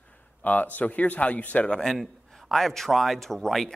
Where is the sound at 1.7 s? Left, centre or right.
Centre.